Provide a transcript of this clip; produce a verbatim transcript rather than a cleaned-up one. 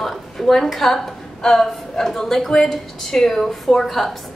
One cup of, of the liquid to four cups.